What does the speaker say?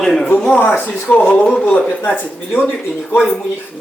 Вимога сільського голови була 15 мільйонів, і ніхто йому їх